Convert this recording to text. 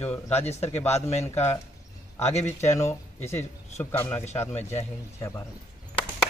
जो राज्य स्तर के बाद में इनका आगे भी चयन हो, इसी शुभकामना के साथ में जय हिंद, जय भारत।